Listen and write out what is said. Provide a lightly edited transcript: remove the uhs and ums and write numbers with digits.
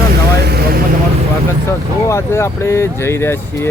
નવા એક બ્લોગમાં તમારું સ્વાગત છે. જો આજે આપણે જઈ રહ્યા છીએ.